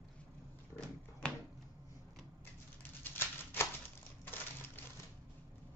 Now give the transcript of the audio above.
Brayden Point.